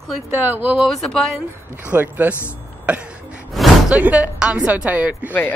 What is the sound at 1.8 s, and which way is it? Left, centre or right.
Speech, right.